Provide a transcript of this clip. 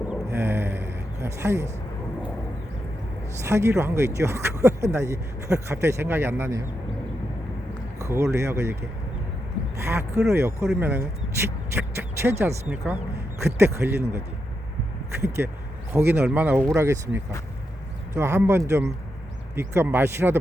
예, 그냥 사기로 한 거 있죠. 그거 나 갑자기 생각이 안 나네요. 그걸로 해갖고 이렇게 막 끓어요. 끓으면 칙착착 채지 않습니까? 그때 걸리는 거지. 그러니까 고기는 얼마나 억울하겠습니까? 좀 한번 좀 밑간 맛이라도.